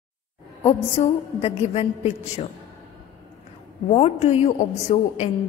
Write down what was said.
Observe the given picture. What do you observe in